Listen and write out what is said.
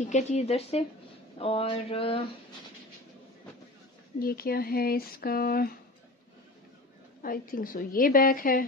ठीक है जी, इधर से। और ये क्या है इसका, I think so ये बैक है।